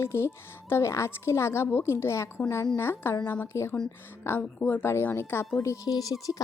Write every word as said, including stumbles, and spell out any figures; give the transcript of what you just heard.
কালকে, তবে আজকে লাগাবো, কিন্তু এখন আর না, কারণ আমাকে এখন কুয়োর পাড়ে অনেক কাপড় রেখে এসেছি।